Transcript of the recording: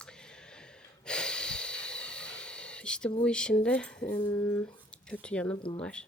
İşte bu işin de kötü yanı bunlar.